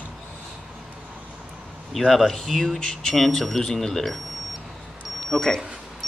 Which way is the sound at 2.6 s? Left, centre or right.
Centre.